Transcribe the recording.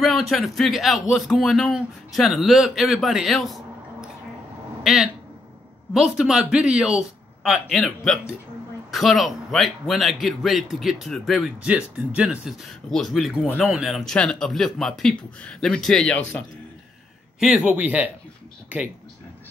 Around trying to figure out what's going on, trying to love everybody else. And most of my videos are interrupted, cut off right when I get ready to get to the very gist and genesis of what's really going on. And I'm trying to uplift my people. Let me tell y'all something. Here's what we have, okay?